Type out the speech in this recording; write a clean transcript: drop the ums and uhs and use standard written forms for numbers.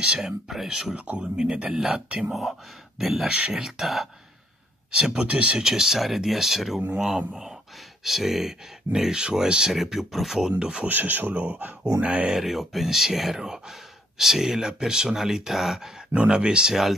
Sempre sul culmine dell'attimo della scelta. Se potesse cessare di essere un uomo, se nel suo essere più profondo fosse solo un aereo pensiero, se la personalità non avesse